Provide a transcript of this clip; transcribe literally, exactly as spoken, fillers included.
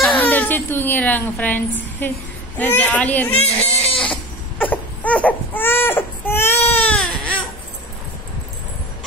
கமுந்தடிச்சு தூங்கிடுறாங்க friends. ஜாலியாக இருக்கும்.